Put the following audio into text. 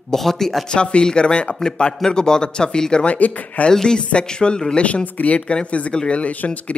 बहुत ही अच्छा फील करवाएं, अपने पार्टनर को बहुत अच्छा फील करवाएं, एक healthy sexual relations create करें, फिजिकल रिलेशंस।